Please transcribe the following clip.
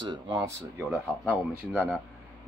汪是有了。好，那我们现在呢？